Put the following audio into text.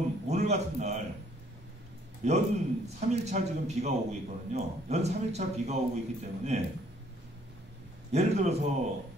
오늘 같은 날 연 3일차 지금 비가 오고 있거든요. 연 3일차 비가 오고 있기 때문에 예를 들어서.